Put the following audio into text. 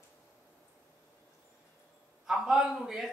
அம்பாளினுடைய